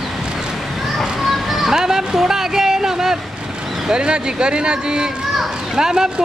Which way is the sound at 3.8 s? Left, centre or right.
Right.